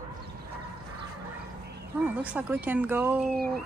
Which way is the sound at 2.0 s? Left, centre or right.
Centre.